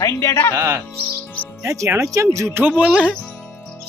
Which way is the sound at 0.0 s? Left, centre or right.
Left.